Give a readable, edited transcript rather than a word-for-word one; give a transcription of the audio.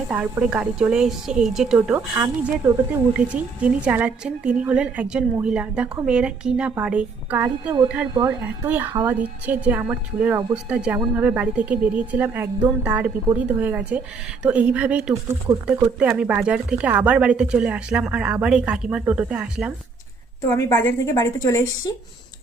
তারপরে গাড়ি চলে এসেছে, এই যে টোটো। আমি যে টোটোতে উঠেছি, যিনি চালাচ্ছেন তিনি হলেন একজন মহিলা। দেখো মেয়েরা কি না পারে। গাড়িতে ওঠার পর এতই হাওয়া দিচ্ছে যে আমার চুলের অবস্থা যেমনভাবে বাড়ি থেকে বেরিয়েছিলাম একদম তার বিপরীত হয়ে গেছে। তো এইভাবেই টুকটুক করতে করতে আমি বাজার থেকে আবার বাড়িতে চলে আসলাম, আর আবার এই কাকিমার টোটোতে আসলাম। তো আমি বাজার থেকে বাড়িতে চলে এসেছি।